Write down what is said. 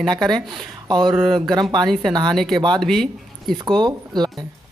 ना करें और गर्म पानी से नहाने के बाद भी इसको।